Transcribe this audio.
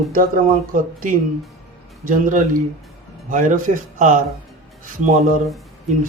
मुद्दा क्रमांक 3, generally viruses are smaller in.